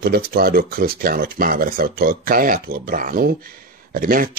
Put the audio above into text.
ኦርቶዶክስ ተዋሕዶ ክርስቲያኖች ማህበረሰብ ተወካይ አቶ ብርሃኑ ዕድሜያቸው